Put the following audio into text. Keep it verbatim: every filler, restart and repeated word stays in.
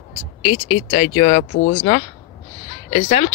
Itt, itt egy uh, pózna. Ez nem.